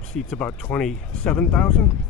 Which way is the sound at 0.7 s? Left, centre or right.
Left.